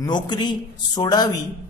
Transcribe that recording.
नोकरी सोडावी.